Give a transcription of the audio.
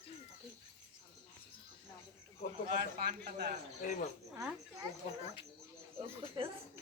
আর পান পাতা। হ্যাঁ।